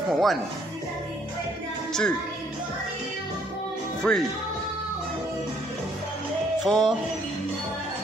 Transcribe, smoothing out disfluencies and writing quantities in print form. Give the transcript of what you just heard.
1, 2, 3, 4.